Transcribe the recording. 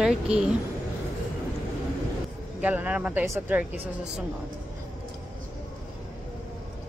Turkey. Gala na naman tayo sa Turkey sa susunod.